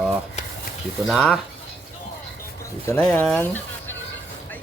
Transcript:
Oh, dito na. Dito na yan.